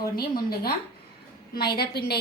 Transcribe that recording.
ముందుగా మైదా పిండి.